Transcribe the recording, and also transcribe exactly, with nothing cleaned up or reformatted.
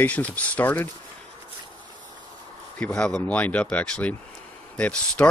Have started. People have them lined up, actually. They have started.